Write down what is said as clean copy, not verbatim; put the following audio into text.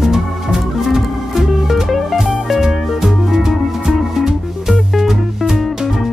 (no speech)